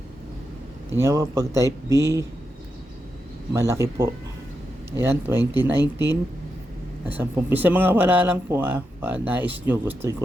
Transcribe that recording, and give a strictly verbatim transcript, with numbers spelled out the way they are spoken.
Tingnan mo, pag type B, malaki po. Ayan, twenty nineteen. Sampung piso. Mga wala lang po ah. Nais nyo, gusto ko.